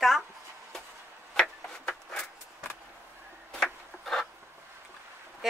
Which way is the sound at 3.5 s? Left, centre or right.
Centre.